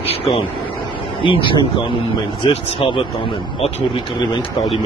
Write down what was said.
չկան։ Ինչ ենք անում մենք, ձեր ցավը տանեմ, աթոռի կռիվ ենք տալի։